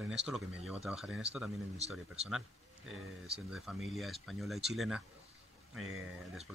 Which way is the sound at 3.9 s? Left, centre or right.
Centre.